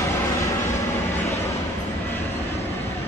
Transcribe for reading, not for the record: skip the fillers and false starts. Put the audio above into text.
(no speech)